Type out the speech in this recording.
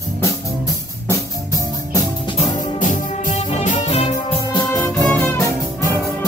(no speech)